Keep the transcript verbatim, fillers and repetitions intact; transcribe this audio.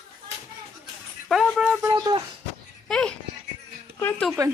पळा पळा पळा पळा. ए, कुठे तू पण.